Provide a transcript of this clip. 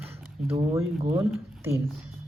2 গুণ 3।